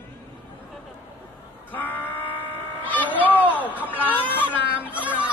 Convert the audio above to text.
โอ้คำรามคำรามคำราม